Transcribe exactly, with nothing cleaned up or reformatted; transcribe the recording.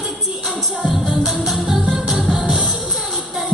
듣지 않죠. 덤덤덤덤덤덤 심장이 떨.